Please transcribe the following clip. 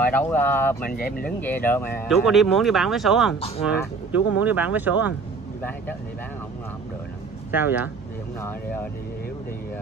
Đâu mình vậy mình đứng về được mà. Chú có đi muốn đi bán vé số không? Hả? Chú có muốn đi bán vé số không? Đi bán chắc đi bán không được nữa. Sao vậy? Đi không nổi, đi yếu đi.